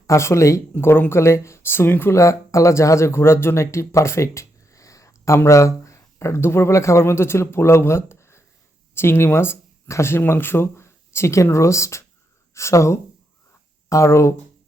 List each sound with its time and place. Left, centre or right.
0.1 s speech: left
0.7 s speech: left
2.1 s speech: left